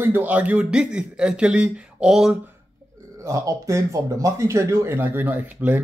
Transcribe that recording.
Going to argue this is actually all obtained from the marking schedule, and I'm going to explain.